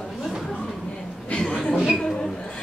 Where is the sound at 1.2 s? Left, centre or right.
Left.